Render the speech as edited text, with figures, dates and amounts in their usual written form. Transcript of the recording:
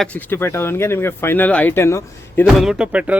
65,000ಗೆ ನಿಮಗೆ final i10. ಇದು ಬಂದ್ಬಿಟ್ಟು ಪೆಟ್ರೋಲ್.